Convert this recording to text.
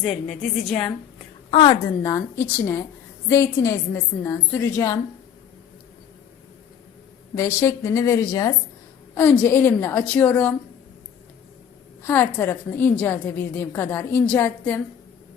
Üzerine dizeceğim. Ardından içine zeytin ezmesinden süreceğim ve şeklini vereceğiz. Önce elimle açıyorum. Her tarafını inceltebildiğim kadar incelttim.